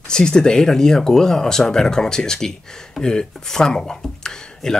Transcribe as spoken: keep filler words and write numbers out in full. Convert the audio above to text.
Sidste dage, der lige har gået her, og så hvad der kommer til at ske øh, fremover. Eller.